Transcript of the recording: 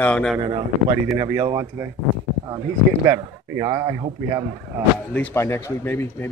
No. Whitey didn't have a yellow on today. He's getting better. You know, I hope we have him at least by next week, maybe.